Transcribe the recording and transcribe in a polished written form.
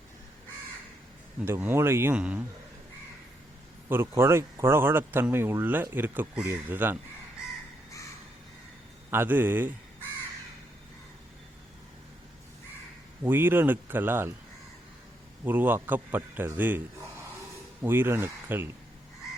இந்த மூளையும் ஒரு கொழகொழத்தன்மை உள்ள இருக்கக்கூடியது தான். அது உயிரணுக்களால் உருவாக்கப்பட்டது. உயிரணுக்கள்.